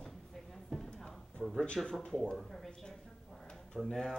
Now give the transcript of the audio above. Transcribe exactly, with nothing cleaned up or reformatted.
In sickness and in health, for richer, for poorer, for richer, for poorer, for now.